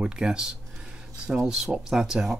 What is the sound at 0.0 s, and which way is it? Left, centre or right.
Speech, centre.